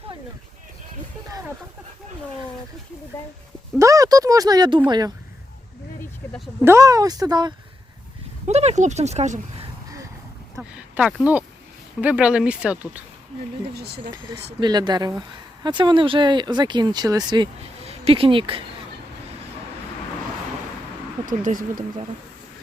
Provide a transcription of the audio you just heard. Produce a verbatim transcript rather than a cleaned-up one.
Прикольно. Ніхто не там так шумно, куча людей. Да, тут можна, я думаю. Біля річки Даша. Да, ось туди. Ну, давай хлопцям скажемо. Так, так, ну, вибрали місце отут, Ну, люди вже сюди кудись. Біля дерева. А це вони вже закінчили свій пікнік. Отут десь будемо зараз.